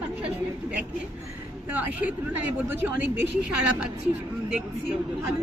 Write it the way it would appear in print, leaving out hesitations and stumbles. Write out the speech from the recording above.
মানুষ আসলে একটু দেখে। তো সেই তুলনায় আমি বলবো যে অনেক বেশি সাড়া পাচ্ছি, দেখছি ভালো।